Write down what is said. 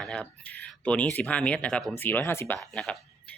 นะครับ ตัวนี้ 15 เมตรนะครับ ผม 450 บาทนะครับ